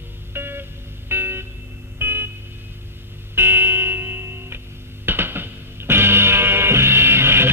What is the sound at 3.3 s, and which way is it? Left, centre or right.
Music, right.